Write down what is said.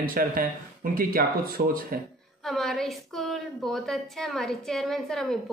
Sir हैं, उनकी क्या कुछ सोच है? हमारा स्कूल बहुत अच्छा है, हमारे चेयरमैन सर हमें।